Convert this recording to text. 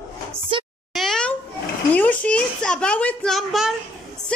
Now, new sheets about number.